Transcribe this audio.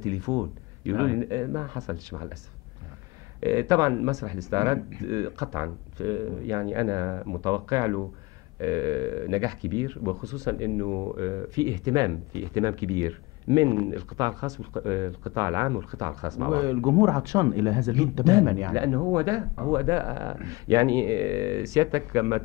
تليفون يقولوا لي ما حصلش مع الأسف. طبعا مسرح الاستعراض قطعا يعني أنا متوقع له نجاح كبير، وخصوصا انه في اهتمام كبير من القطاع الخاص والقطاع العام والقطاع الخاص مع بعض. والجمهور عطشان إلى هذا اللون تماما يعني. لأن هو ده يعني سيادتك لما.